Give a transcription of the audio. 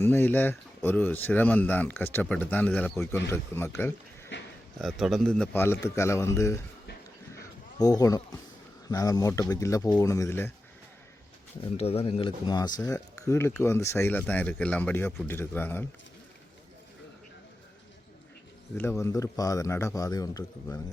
உண்மையில் ஒரு சிரமந்தான், கஷ்டப்பட்டு தான் இதில் போய்கொண்டிருக்கு மக்கள். தொடர்ந்து இந்த பாலத்துக்கால வந்து போகணும். நாங்கள் மோட்டர் பைக்கில் போகணும் இதில் என்றதுதான் எங்களுக்கு ஆசை. கீழுக்கு வந்து சைடில் தான் இருக்குது, எல்லாம் படியாக பூட்டியிருக்கிறாங்க. இதில் வந்து ஒரு பாதை, நட பாதை ஒன்று இருக்குது பாருங்க.